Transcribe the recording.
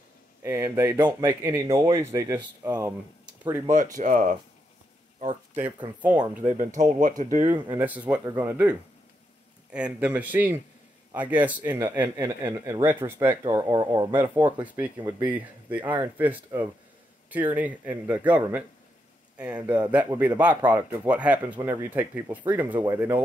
And they don't make any noise. They just pretty much they have conformed. They've been told what to do, and this is what they're going to do. And the machine, I guess, in retrospect or metaphorically speaking, would be the iron fist of tyranny and the government. And that would be the byproduct of what happens whenever you take people's freedoms away. They no